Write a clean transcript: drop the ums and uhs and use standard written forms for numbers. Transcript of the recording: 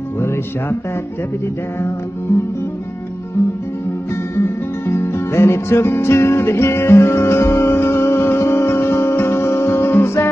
Well, he shot that deputy down. Then he took to the hills.